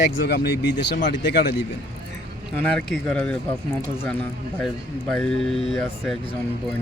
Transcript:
একযোগ আপনি বিদেশের মাটিতে কাটে দিবেন। মানে আর কি করা যাবে, বাপ মা তো জানা, ভাই ভাই আছে একজন, বোন।